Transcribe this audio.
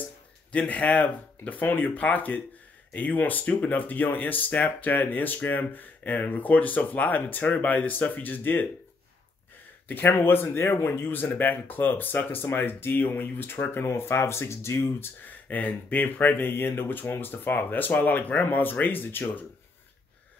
Didn't have the phone in your pocket and you weren't stupid enough to get on Snapchat and Instagram and record yourself live and tell everybody the stuff you just did. The camera wasn't there when you was in the back of the club sucking somebody's D, or when you was twerking on 5 or 6 dudes and being pregnant, you didn't know which one was the father. That's why a lot of grandmas raised the children.